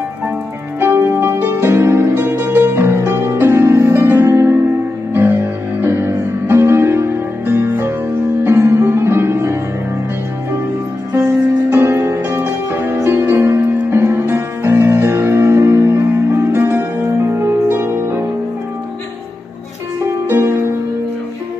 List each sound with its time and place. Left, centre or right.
0.7 s music: right
11.7 s music: right
20.2 s music: right